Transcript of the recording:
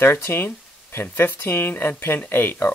13, pin 15, and pin 8 are